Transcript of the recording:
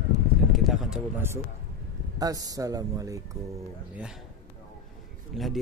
Dan kita akan coba masuk. Assalamualaikum ya. Inilah dia.